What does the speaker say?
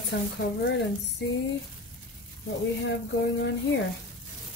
Let's uncover it and see what we have going on here.